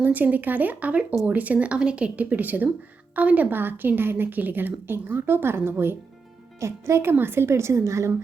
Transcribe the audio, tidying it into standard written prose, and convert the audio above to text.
ഒന്നും ചിന്തിക്കാതെ അവൾ ഓടിച്ചെന്ന് അവനെ കെട്ടിപ്പിടിച്ചതും അവന്റെ ബാക്കിയുണ്ടായിരുന്ന കിളികളും എങ്ങോട്ടോ പറന്നുപോയി. എത്രയൊക്കെ മസിൽ പിടിച്ചു നിന്നാലും.